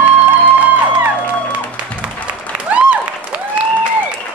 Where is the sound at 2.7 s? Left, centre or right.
Right.